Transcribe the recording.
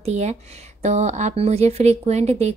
है। तो आप मुझे फ्रीक्वेंट देख।